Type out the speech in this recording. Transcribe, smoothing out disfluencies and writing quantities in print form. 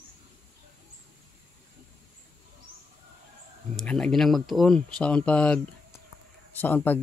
Ana ginang magtuon saon pag.